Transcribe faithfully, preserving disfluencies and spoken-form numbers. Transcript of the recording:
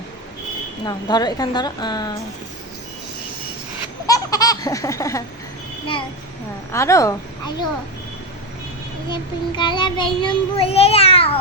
না, ধরো, এখান ধরো। আহ। না। হ্যাঁ, আরো। আরো। এটা pink colour balloon বলে দাও।